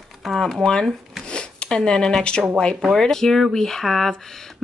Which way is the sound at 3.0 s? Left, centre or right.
Centre.